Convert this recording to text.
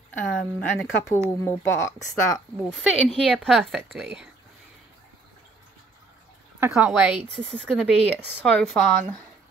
And a couple more barks that will fit in here perfectly. I can't wait. This is going to be so fun.